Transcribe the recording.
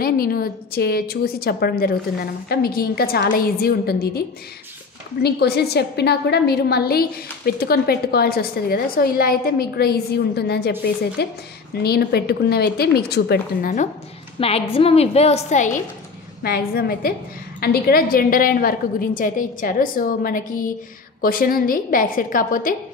నేను చూసి చెప్పడం జరుగుతుంది అనమాట. మీకు ఇంకా చాలా ఈజీ ఉంటుంది ఇది. నేను క్వశ్చన్స్ చెప్పినా కూడా మీరు మళ్ళీ వెతుకొని పెట్టుకోవాల్సి వస్తుంది కదా. సో ఇలా అయితే మీకు కూడా ఈజీ ఉంటుందని చెప్పేసి అయితే నేను పెట్టుకున్నవైతే మీకు చూపెడుతున్నాను. మ్యాక్సిమం ఇవే వస్తాయి మ్యాక్సిమం అయితే. అండ్ ఇక్కడ gender and work గురించి అయితే ఇచ్చారు. సో మనకి క్వశ్చన్ ఉంది బ్యాక్ సైడ్, కాకపోతే.